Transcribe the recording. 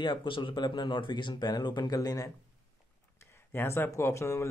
आपको सबसे पहले अपना notification panel open कर लेना है। यहाँ से आपको ऑप्शन नंबर।